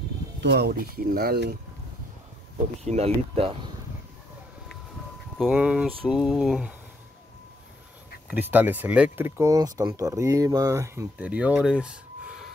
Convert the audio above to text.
Toda original, originalita, con sus cristales eléctricos, tanto arriba, interiores.